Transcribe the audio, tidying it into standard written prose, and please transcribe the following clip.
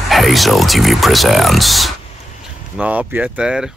Hazel TV presents. No, Pieter.